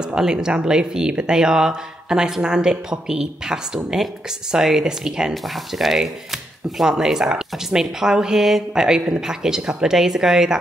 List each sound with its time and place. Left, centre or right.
0.0 s speech: centre
5.3 s speech: centre